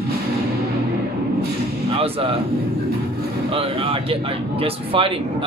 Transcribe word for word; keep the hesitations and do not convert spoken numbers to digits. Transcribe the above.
I was, uh, uh I get, I guess we're fighting.